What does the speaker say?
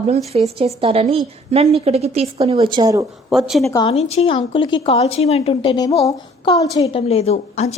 Problems face చేస్తారని నన్ను ఇక్కడికి తీసుకొని వచ్చారు. వచ్చిన కానించి అంకుల్కి కాల్ చేయమంటుంటేనేమో కాల్ చేయటం లేదు అని.